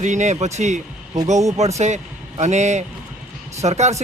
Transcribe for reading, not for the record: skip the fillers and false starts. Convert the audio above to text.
શ્રીને પછી ભોગવવું પડશે અને સરકાર.